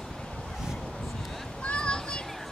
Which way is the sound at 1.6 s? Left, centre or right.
Left.